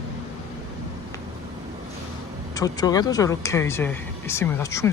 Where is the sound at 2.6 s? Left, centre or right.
Centre.